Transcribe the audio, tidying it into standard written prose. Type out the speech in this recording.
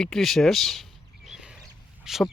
বিক্রি শেষ। সব।